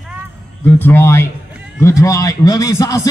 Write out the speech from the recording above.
Good try, good try. Ravi.